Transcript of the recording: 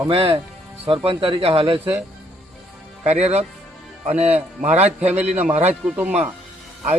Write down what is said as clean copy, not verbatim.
અમે સરપંચ તરીકે હાલે છે કાર્યરત અને મારા જ ફેમિલીના, મારા જ કુટુંબમાં.